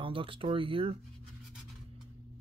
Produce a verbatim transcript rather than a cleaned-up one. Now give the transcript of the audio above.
Duck story here.